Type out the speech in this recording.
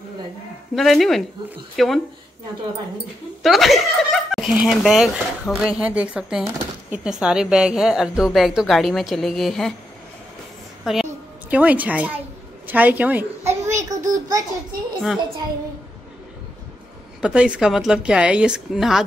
लड़ाई नहीं बनी क्यों? रखे हैं बैग हो गए हैं, देख सकते हैं इतने सारे बैग है और दो बैग तो गाड़ी में चले गए हैं। और यहाँ क्यों है छाई? छाई क्यों है? अभी मेरे को दूध बची थी इसलिए छाई हुई। पता है इसका मतलब क्या है? ये नहा।